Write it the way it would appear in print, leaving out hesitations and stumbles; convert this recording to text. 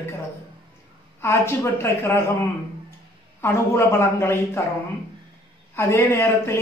இருக்கிறது. ஆட்சி பெற்ற கிரகம் அனுகூல பலன்களை தரும். அதே நேரத்தில்.